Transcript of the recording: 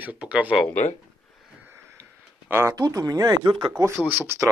Вот показал, да? А тут у меня идет кокосовый субстрат.